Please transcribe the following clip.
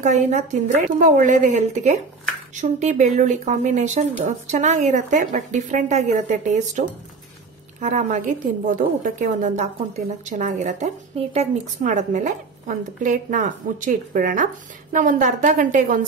ಕಾಯಿನ ತಿಂದ್ರೆ ತುಂಬಾ ಒಳ್ಳೇದು ಹೆಲ್ತ್ಗೆ. ಶುಂಠಿ ಬೆಳ್ಳುಳ್ಳಿ ಕಾಂಬಿನೇಷನ್ ಚೆನ್ನಾಗಿರುತ್ತೆ, ಬಟ್ ಡಿಫ್ರೆಂಟ್ ಆಗಿರುತ್ತೆ ಟೇಸ್ಟು. ಆರಾಮಾಗಿ ತಿನ್ಬೋದು. ಊಟಕ್ಕೆ ಒಂದೊಂದು ಹಾಕೊಂಡು ತಿನ್ನೋಕೆ ಚೆನ್ನಾಗಿರತ್ತೆ. ನೀಟಾಗಿ ಮಿಕ್ಸ್ ಮಾಡಿದ್ಮೇಲೆ ಒಂದು ಪ್ಲೇಟ್ನ ಮುಚ್ಚಿ ಇಟ್ಬಿಡೋಣ. ನಾವೊಂದು ಅರ್ಧ ಗಂಟೆಗೆ.